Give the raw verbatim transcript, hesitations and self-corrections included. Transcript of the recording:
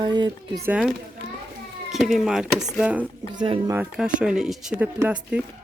Gayet güzel. Kiwi markası da güzel marka. Şöyle içi de plastik.